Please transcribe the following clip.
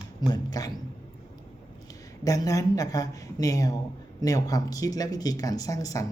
เหมือนกัน ดังนั้นนะคะแนวความคิดและวิธีการสร้างสรรค์